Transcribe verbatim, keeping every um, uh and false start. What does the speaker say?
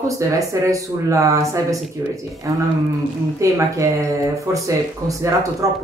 Focus deve essere sulla cyber security, è una, un tema che è forse considerato troppo.